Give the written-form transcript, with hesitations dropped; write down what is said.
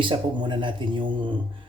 Isa po muna natin yung